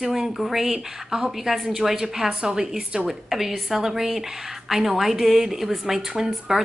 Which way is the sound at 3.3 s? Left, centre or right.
Centre.